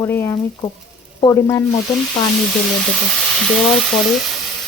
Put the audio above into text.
পরে আমি পরিমাণ মতন পানি ঢেলে দেবো। দেওয়ার পরে।